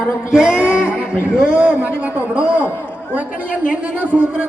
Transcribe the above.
કે મારા ભાઈઓ, મારી વાત સાંભળો. કોઈ કણી યાર નાના નાના છોકરા.